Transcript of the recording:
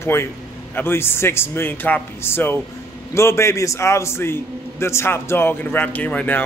I believe 6 million copies. So Lil Baby is obviously the top dog in the rap game right now.